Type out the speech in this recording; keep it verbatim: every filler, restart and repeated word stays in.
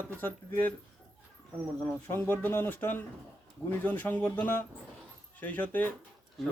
ছাত্রছাত্রীদের সংবর্ধনা অনুষ্ঠান, গুণীজন সংবর্ধনা, সেই সাথে।